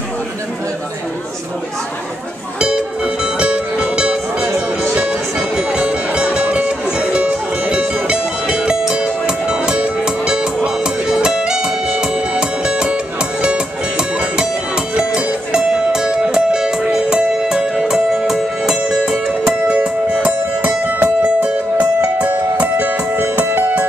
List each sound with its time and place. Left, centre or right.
3.3 s music: centre
5.6 s music: centre; by 23.6 s right